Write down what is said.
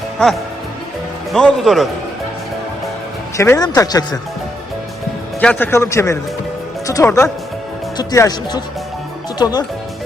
Hah. Ne oldu Doruk? Kemerini mi takacaksın? Gel takalım kemerini. Tut oradan. Tut diğer şunu tut. Tut onu.